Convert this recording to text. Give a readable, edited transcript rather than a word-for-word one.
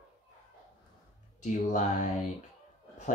Do you like